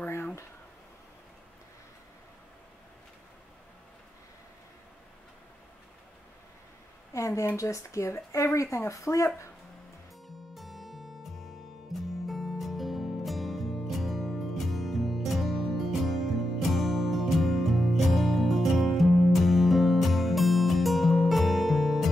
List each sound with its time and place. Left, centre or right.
7.2 s a sound: left
7.4 s speech: left
10.2 s music: centre